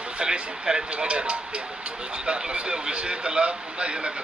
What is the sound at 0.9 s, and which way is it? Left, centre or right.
Speech, right.